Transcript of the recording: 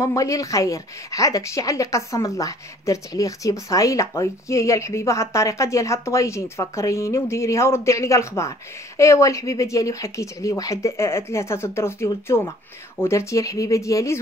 مالي الخير، هذاك الشيء على اللي قسم الله. درت عليه أختي بصايله يا الحبيبة، هاد الطريقة ديال هاد الطويجين تفكريني وديريها وردي عليا الخبار. ايوا الحبيبة ديالي، وحكيت عليه واحد 3 الدروس ديال الثومه، ودرت يا الحبيبة ديالي.